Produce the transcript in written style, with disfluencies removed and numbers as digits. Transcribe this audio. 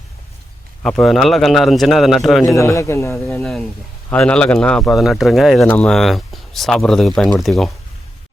அப்போ நல்ல கண்ணாக இருந்துச்சுன்னா அதை நட்டுற வேண்டியது தானே? நல்ல கன்று, அது வேணா எனக்கு. அது நல்ல கண்ணா? அப்போ அதை நட்டுருங்க. இதை நம்ம சாப்பிட்றதுக்கு பயன்படுத்திக்குவோம்.